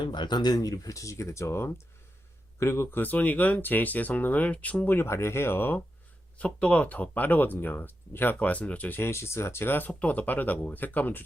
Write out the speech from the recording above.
말도 안 되는 일이 펼쳐지게 되죠. 그리고 그 소닉은 제네시스의 성능을 충분히 발휘해요. 속도가 더 빠르거든요. 제가 아까 말씀드렸죠. 제네시스 자체가 속도가 더 빠르다고. 색감은.